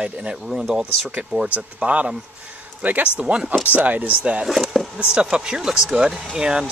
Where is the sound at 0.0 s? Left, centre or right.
Right.